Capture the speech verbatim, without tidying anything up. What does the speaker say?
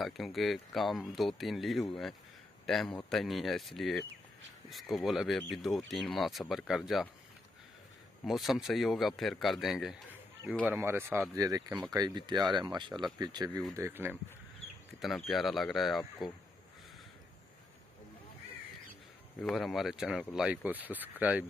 क्योंकि काम दो तीन लिए हुए हैं, टाइम होता ही नहीं है, इसलिए उसको बोला भी अभी दो तीन माह सब्र कर जा, मौसम सही होगा फिर कर देंगे। व्यूअर हमारे साथ ये देखें मकई भी तैयार है माशाल्लाह, पीछे व्यू देख लें कितना प्यारा लग रहा है आपको। व्यूअर हमारे चैनल को लाइक और सब्सक्राइब।